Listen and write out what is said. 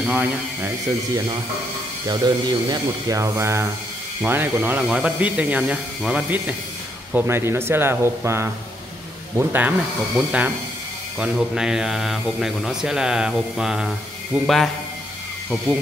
Hoi nhá. Đấy, sơn si hẳn hoi. Kèo đơn đi 1 mét một kèo, và ngói này của nó là ngói bắt vít đây anh em nhá, ngói bắt vít này. Hộp này thì nó sẽ là hộp 48 này, hộp 48. Còn hộp này của nó sẽ là hộp vuông 3, hộp vuông.